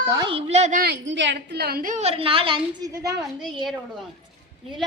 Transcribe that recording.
இவ்வளோதான். இந்த இடத்துல வந்து ஒரு 4-5 இதுதான் வந்து ஏர் ஓடுவாங்க. இதில்.